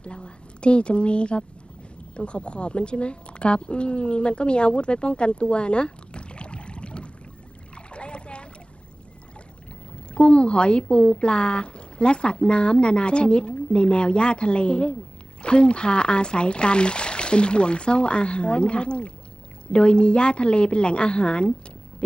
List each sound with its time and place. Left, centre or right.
0.0 s speech: left
7.8 s boat: left
10.2 s speech: left